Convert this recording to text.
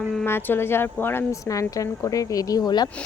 মা চলে যাওয়ার পর আমি স্নান টান করে রেডি হলাম।